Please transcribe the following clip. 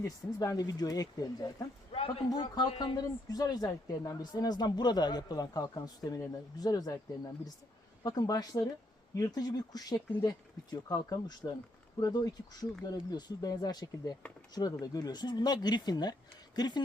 Ben de videoyu eklerim zaten. Bakın bu kalkanların güzel özelliklerinden birisi. En azından burada yapılan kalkan süslemelerinin güzel özelliklerinden birisi. Bakın başları yırtıcı bir kuş şeklinde bitiyor kalkanın uçlarının. Burada o iki kuşu görebiliyorsunuz. Benzer şekilde şurada da görüyorsunuz. Bunlar grifinler. Grifin.